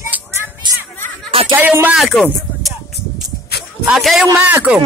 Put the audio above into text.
Aquí hay un maco. Aquí hay un maco.